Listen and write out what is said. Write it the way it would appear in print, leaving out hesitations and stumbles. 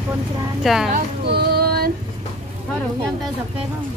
គុណច្រើន ចា អរគុណ ថតរូបញ៉ាំទៅស្រុកគេផង។